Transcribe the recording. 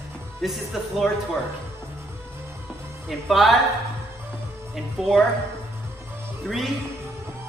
This is the floor twerk. In 5, in 4, 3,